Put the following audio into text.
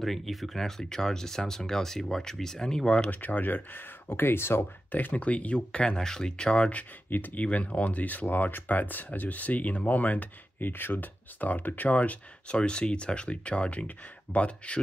If you can actually charge the Samsung Galaxy Watch with any wireless charger. Okay, so technically you can actually charge it even on these large pads. As you see, in a moment it should start to charge. So you see it's actually charging, but should